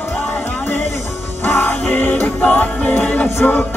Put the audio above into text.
Hány évig tart még a csók?